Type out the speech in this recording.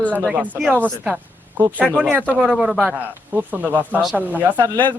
দেখেন কি অবস্থা, খুব সুন্দর, এখনই এত বড় বড় বাট। হ্যাঁ, খুব সুন্দর বাচ্চা। মাশাআল্লাহ। আচ্ছা, লেজ।